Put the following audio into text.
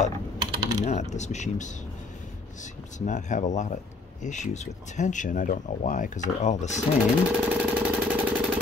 Maybe not. This machine seems to not have a lot of issues with tension. I don't know why, because they're all the same.